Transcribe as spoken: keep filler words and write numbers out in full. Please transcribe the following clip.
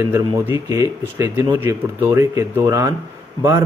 नरेंद्र मोदी के पिछले दिनों जयपुर दौरे के दौरान बार।